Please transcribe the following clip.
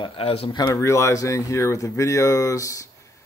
As I'm kind of realizing here with the videos,